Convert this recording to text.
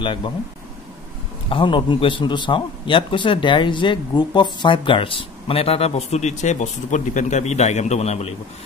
আগবাঢ়োঁ। আহক নতুন কুৱেশ্যনটো চাওঁ। ইয়াত কৈছে, there is a group of five girls, মানে এটা এটা বস্তু দিছে, বস্তুটোৰ ওপৰত ডিপেণ্ড কৰি আমি ডায়েগ্ৰামটো বনাব লাগিব।